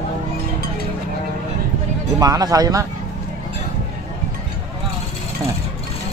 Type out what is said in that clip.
Di mana salina?